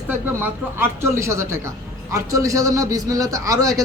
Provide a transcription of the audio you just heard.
থাকবে মাত্র 48,000 টাকা। 48,000 না, বিসমিল্লাতে আরও এক।